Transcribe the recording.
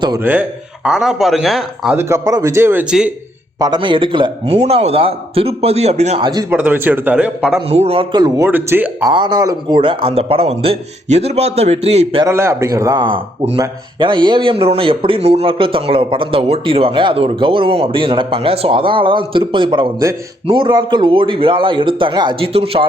அவர். ஆனால் பாருங்க, அதுக்கப்புறம் விஜய் வச்சு படமே எடுக்கல. மூணாவதா திருப்பதி அப்படின்னு அஜித் படத்தை வச்சு எடுத்தார். படம் 100 நாட்கள் ஓடிச்சு. ஆனாலும் கூட அந்த படம் வந்து எதிர்பார்த்த வெற்றியை பெறலை அப்படிங்கிறது தான் உண்மை. ஏன்னா ஏவிஎம் நிறுவனம் எப்படி 100 நாட்கள் தங்களோட படத்தை ஓட்டிடுவாங்க, அது ஒரு கௌரவம் அப்படின்னு நினைப்பாங்க. ஸோ அதனால தான் திருப்பதி படம் வந்து 100 நாட்கள் ஓடி விழாலாம் எடுத்தாங்க. அஜித்தும்.